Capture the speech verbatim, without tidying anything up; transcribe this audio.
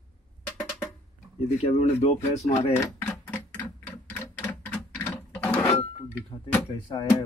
ये देखिए अभी मैंने दो फ्लैश मारे हैं, आपको दिखाते हैं कैसा आया है।